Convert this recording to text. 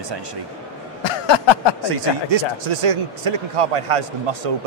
essentially. So the silicon carbide has the muscle,